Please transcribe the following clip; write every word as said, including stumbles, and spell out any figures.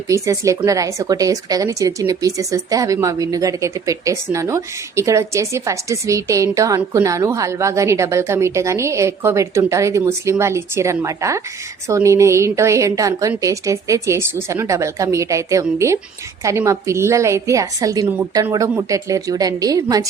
Pieces లేకుండా rice ఒకటే వేసుకుంటా, కానీ చిన్న చిన్న పీసెస్ వస్తే అవి మా విన్నుగడికి అయితే పెట్టేస్తున్నాను. ఇక్కడ వచ్చేసి ఫస్ట్ స్వీట్ ఏంటో అనుకున్నాను, హల్వా కానీ డబల్ కా మీఠా కానీ ఎక్కువ పెడుతుంటారు. ఇది ముస్లిం వాళ్ళు ఇచ్చారనమాట. సో నేను ఏంటో ఏంటో అనుకొని టేస్ట్ వేస్తే చేసి చూసాను, డబల్ కా మీఠా అయితే ఉంది. కానీ మా పిల్లలు అయితే అస్సలు దీన్ని ముట్టను కూడా ముట్టట్లేరు చూడండి. మా.